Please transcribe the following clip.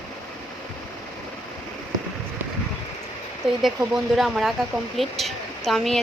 তো এই দেখো বন্ধুরা, আমার আঁকা কমপ্লিট। তো আমি।